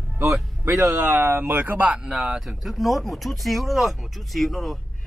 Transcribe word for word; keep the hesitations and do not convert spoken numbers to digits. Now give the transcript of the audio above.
Rồi, bây giờ à, mời các bạn à, thưởng thức nốt một chút xíu nữa thôi, một chút xíu nữa thôi.